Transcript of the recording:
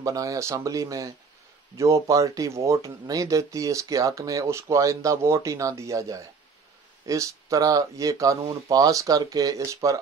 बनाएं असेंबली में, जो पार्टी वोट नहीं देती इसके हक में उसको आइंदा वोट ही ना दिया जाए। इस तरह ये कानून पास करके इस पर।